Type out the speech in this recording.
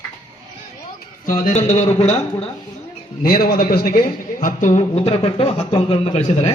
So ಅದೇ ತಂಡದವರು ಕೂಡ ನೇರವಾದ ಪ್ರಶ್ನೆಗೆ 10 ಉತ್ತರ ಕೊಟ್ಟು 10 ಅಂಕಗಳನ್ನು ಗಳಿಸಿದ್ದಾರೆ.